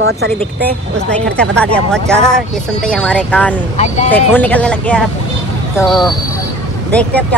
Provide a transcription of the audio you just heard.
बहुत सारी दिक्कतें, उसने खर्चा बता दिया बहुत ज़्यादा, ये सुनते ही हमारे कान से खून निकलने लग गया। तो देखते हैं अब क्या।